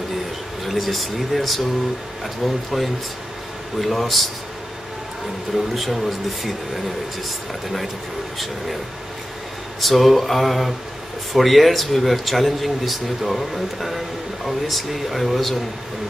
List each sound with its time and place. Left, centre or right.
0.7 s speech: centre
5.5 s speech: centre
9.8 s speech: centre